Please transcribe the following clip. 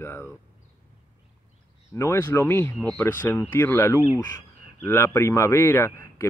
No es lo mismo presentir la luz, la primavera, que